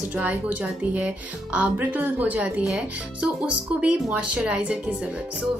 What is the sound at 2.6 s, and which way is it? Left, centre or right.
Speech, centre.